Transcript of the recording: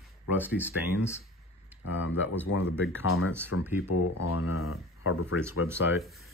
Rusty stains. That was one of the big comments from people on Harbor Freight's website.